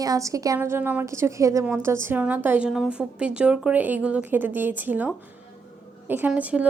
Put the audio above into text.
আজকে কেন যেন আমার কিছু খেতে মন চাচ্ছিল না, তাই জন্য আমার ফুপ্পি জোর করে এইগুলো খেতে দিয়েছিল। এখানে ছিল।